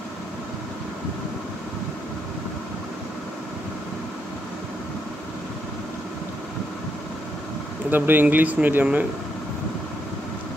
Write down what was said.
இது அப்படியே English medium.